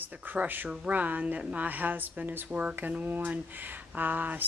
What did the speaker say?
The crusher run that my husband is working on.